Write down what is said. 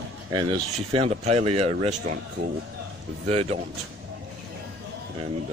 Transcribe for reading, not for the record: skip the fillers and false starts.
And she found a paleo restaurant called Verdant. And